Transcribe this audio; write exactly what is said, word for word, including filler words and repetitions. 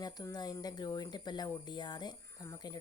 അതിനകത്തുനിന്ന് അതിന്റെ ഗ്രോയിങ് ടിപ്പെല്ലാം ഒടിയാതെ നമുക്കതിന്റെ.